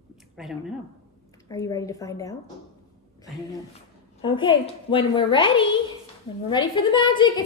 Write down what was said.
I don't know. Are you ready to find out? I am. Okay, when we're ready for the magic,